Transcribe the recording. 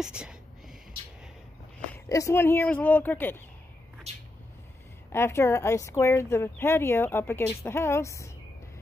This one here was a little crooked. After I squared the patio up against the house,